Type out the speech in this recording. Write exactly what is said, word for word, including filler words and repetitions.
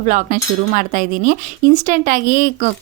ವ್ಲಾಗ್ನ ಶುರು ಮಾಡ್ತಾ ಇದ್ದೀನಿ. ಇನ್ಸ್ಟೆಂಟಾಗಿ.